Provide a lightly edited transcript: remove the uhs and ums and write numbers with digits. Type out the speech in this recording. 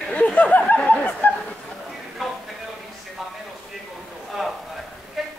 Il conte me lo disse, ma me lo spiegò dopo. Che